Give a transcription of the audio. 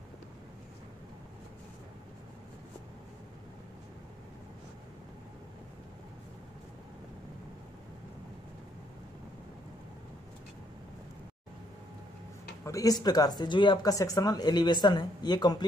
और इस प्रकार से जो ये आपका सेक्शनल एलिवेशन है ये कंप्लीट।